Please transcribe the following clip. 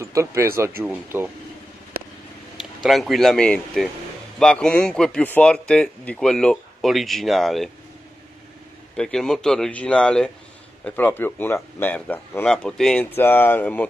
Tutto il peso aggiunto tranquillamente. Va comunque più forte di quello originale, perché il motore originale è proprio una merda, non ha potenza, è un